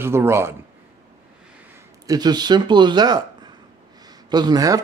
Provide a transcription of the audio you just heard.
Of the rod. It's as simple as that. Doesn't have